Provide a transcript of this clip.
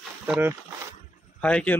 तर हाय केलो.